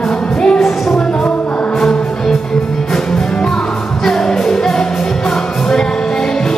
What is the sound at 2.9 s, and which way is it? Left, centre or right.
Music, centre.